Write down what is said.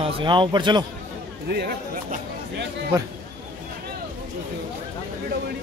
हाँ ऊपर चलो, ऊपर।